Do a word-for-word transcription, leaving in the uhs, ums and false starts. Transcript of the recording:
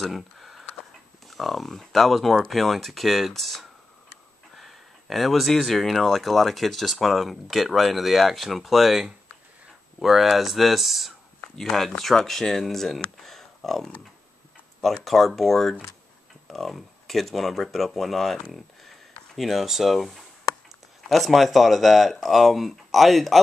And um, that was more appealing to kids. And it was easier, you know, like a lot of kids just want to get right into the action and play. Whereas this, you had instructions and um, a lot of cardboard. Um, kids want to rip it up, whatnot, and you know, so that's my thought of that. Um, I, I